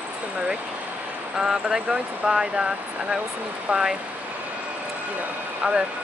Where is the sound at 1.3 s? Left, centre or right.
Centre.